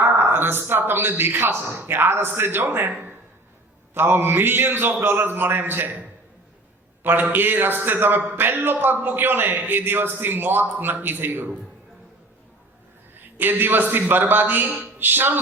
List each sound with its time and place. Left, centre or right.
0.0 s a man's voice: right
7.0 s a man's voice: right
13.3 s a man's voice: right